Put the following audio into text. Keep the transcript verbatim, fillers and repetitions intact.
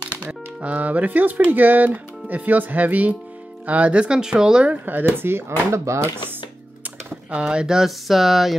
Uh, but it feels pretty good. It feels heavy. Uh, this controller, I did see on the box, uh, it does, uh, you